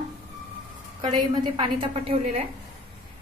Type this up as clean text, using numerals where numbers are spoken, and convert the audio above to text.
कढईमध्ये पाणी तापत ठेवलेलं आहे.